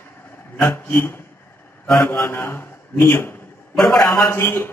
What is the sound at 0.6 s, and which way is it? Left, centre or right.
A man's voice, left.